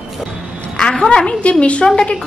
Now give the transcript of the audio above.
এখন আমি যে মিশ্রণটাকে